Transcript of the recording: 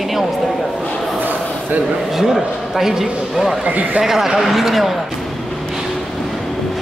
Neon, tá ligado? Sério mesmo? Juro, tá ridículo. Vamos lá, pega lá, tá o Liga Neon lá.